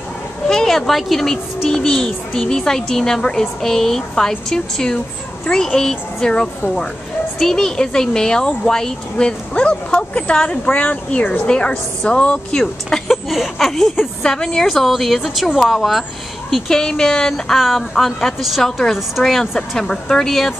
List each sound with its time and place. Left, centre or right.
0.5 s a child's voice: centre
12.9 s a woman's voice: centre